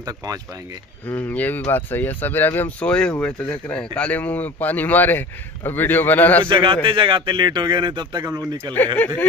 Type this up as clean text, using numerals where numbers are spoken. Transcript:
तक पहुंच पाएंगे। ये भी बात सही है। सवेरे अभी हम सोए हुए थे, देख रहे हैं काले मुंह में पानी मारे और वीडियो बनाना जगाते जगाते लेट हो गया, नहीं तब तक हम लोग निकल गए होते।